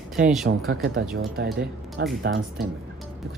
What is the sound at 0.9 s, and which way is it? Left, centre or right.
Speech, right.